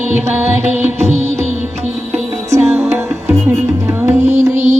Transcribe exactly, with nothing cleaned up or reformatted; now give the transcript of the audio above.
বারে ফিরে ফিরে চাওয়া হৃদয়ে।